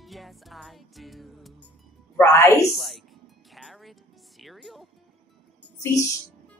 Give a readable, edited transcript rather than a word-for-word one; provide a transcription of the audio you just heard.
Yes, I do. Rice, Like carrot cereal? Fish.